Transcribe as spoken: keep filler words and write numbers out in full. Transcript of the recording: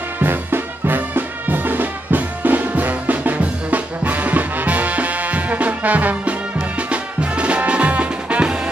(no speech)